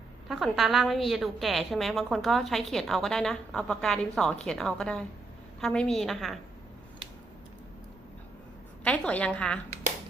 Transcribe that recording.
ถ้าขนตาล่างไม่มีจะดูแก่ใช่ไหมบางคนก็ใช้เขียนเอาก็ได้นะ เอาปากกาดินสอเขียนเอาก็ได้ ถ้าไม่มีนะคะ ใกล้สวยยังคะ?